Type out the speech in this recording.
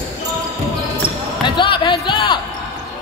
Hands up, hands up!